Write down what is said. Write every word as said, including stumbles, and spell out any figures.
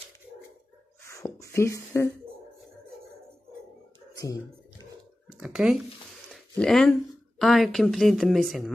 Fifteen. Okay، الآن I complete the missing.